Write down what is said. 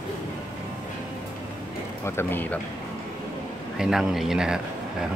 ก็จะมีแบบ ให้นั่งอย่างนี้นะฮะ